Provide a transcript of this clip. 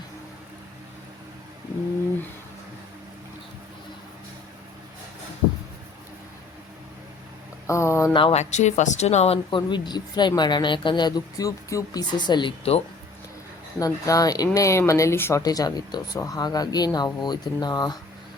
ನಾವು actually first ನಾವು ಅಂದ್ಕೊಂಡ್ವಿ deep fry ಮಾಡೋಣ, ಯಾಕಂದರೆ ಅದು ಕ್ಯೂಬ್ ಕ್ಯೂಬ್ ಪೀಸಸಲ್ಲಿತ್ತು. ನಂತರ ಎಣ್ಣೆ ಮನೇಲಿ ಶಾರ್ಟೇಜ್ ಆಗಿತ್ತು. ಸೊ ಹಾಗಾಗಿ ನಾವು ಇದನ್ನು.